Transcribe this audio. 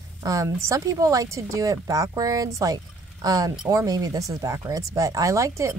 Some people like to do it backwards, like, or maybe this is backwards, but I liked it